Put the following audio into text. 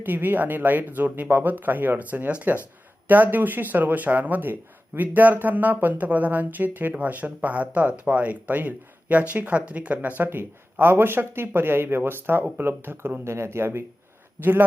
TV आणि light जोडणीबाबत काही अडचणी असल्यास त्या दिवशी सर्व शाळांमध्ये विद्यार्थ्यांना पंतप्रधानांचे थेट भाषण पाहता अथवा ऐकता येईल याची खात्री करण्यासाठी आवश्यक ती पर्यायी व्यवस्था उपलब्ध करून देण्यात यावी. जिल्हा.